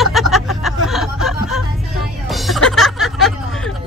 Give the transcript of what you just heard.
Bababa tayo sa layo.